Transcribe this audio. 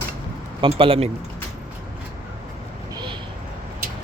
Pampalamig.